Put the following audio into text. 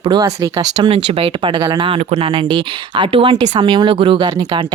అసలు ఈ కష్టం నుంచి బయటపడగలనా అనుకున్నానండి. అటువంటి సమయంలో గురువుగారిని కాంటాక్ట్.